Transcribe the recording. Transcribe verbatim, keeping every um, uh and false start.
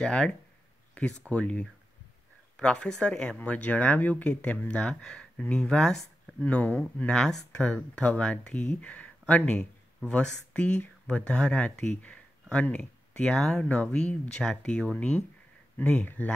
ઝાડ ખિસકોલી. પ્રોફેસર અહેમદ જણાવ્યું કે તેમના નિવાસનો નાશ થવાથી અને વસ્તી વધારાથી અને ત્યાં નવી જાતિઓની ને.